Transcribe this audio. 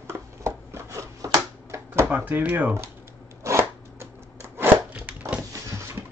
What's up, Octavio?